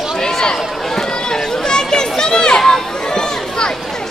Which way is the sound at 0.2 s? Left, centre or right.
Left.